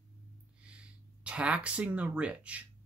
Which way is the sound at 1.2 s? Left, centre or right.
Centre.